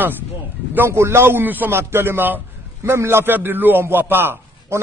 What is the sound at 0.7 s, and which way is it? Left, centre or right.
A man's voice, right.